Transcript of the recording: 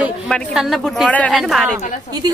మనకి సన్న బుట్టి మోడల్ అనేది మారింది. ఇది.